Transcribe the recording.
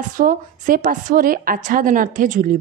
ସେ ପାର୍ଶ୍ୱରେ ଆଚ୍ଛାଦନାର୍ଥେ ଝୁଲିବ।